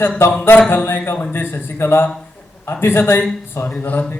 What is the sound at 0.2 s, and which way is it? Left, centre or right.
Speech, left.